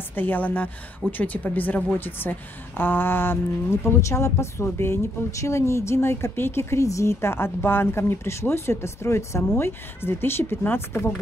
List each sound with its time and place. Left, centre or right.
0.1 s a woman's voice: left